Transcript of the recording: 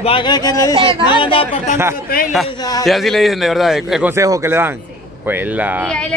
Va a creer que le dice, no anda apartando de peine. Y así le dicen de verdad, el consejo que le dan. Pues la... Y ahí le